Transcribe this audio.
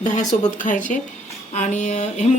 दह्यासोबत खायचे. आणि हे.